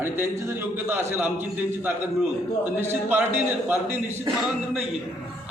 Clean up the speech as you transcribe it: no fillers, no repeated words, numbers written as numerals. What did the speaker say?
आणि त्यांची जर योग्यता असेल, आमची आणि त्यांची ताकद मिळून, तर निश्चित पार्टी निश्चितपणाने निर्णय घेईल.